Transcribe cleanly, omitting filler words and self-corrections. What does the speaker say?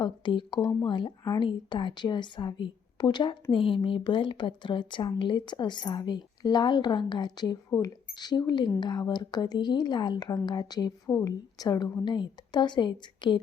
अगदी कोमल आणि ताजे असावे. पूजात नेहमी बेलपत्र चांगलेच असावे. लाल रंगाचे फूल. शिवलिंगावर कधीही लाल रंगाचे फूल चढवू नयेत. तसेच.